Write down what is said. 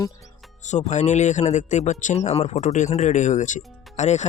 So finally এখানে দেখতেই পাচ্ছেন আমার ফটোটি এখানে রেডি হয়ে গেছে। আর এখানে।